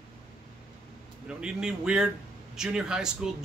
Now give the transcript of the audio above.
We don't need any weird junior high school